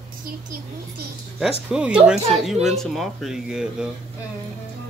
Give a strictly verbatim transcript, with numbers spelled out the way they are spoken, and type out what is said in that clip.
Cutie wootie. That's cool. You rinse them, you rinse them off pretty good though. Mm-hmm.